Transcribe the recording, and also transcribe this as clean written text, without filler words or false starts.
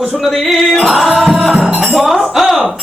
కూర్చున్నది. అమ్మా.